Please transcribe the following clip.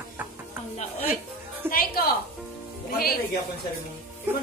Ala, oy. Psycho. Mukhang na gyapon sa rimong.